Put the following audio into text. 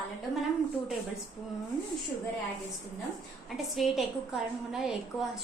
పాలల్లో మనం 2 table spoon sugar add చేసుకుందాం. అంటే స్వీట్ ఎక్కువ కావాలనుకున్నా ఎక్కువ.